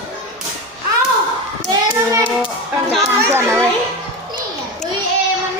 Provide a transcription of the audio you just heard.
เอ้าเวรแล้วไง จะตามเพื่อนนะเว้ย เฮ้ยเอมัน